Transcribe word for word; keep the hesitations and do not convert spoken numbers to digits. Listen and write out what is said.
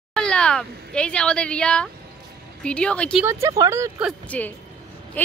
বললাম এই যে আমাদের রিয়া ভিডিও কি করছে, ফটোশুট করছে।